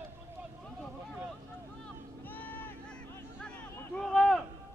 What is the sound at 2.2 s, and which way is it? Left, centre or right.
Vehicle, left.